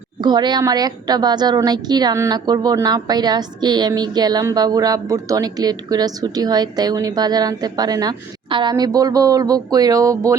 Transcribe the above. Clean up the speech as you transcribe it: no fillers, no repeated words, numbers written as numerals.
ঘরে আমার একটা বাজারও নাই, কি রান্না করব না পাইরে আজকেই আমি গেলাম। বাবুর আব্বুর তো অনেক লেট করে ছুটি হয়, তাই উনি বাজার আনতে পারে না। আর আমি বলবো বলবো কইরাও।